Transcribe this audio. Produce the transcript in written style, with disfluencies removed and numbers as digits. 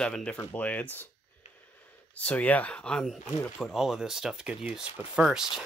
7 different blades. So yeah, I'm gonna put all of this stuff to good use. But first,